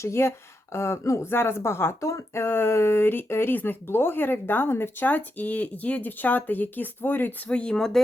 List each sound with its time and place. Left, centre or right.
0.0 s speech: left
1.3 s speech: left
2.0 s speech: left
2.4 s speech: left
3.5 s speech: left
5.0 s speech: left
7.5 s speech: centre